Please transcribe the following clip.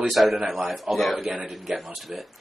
Saturday Night Live, although, again, I didn't get most of it.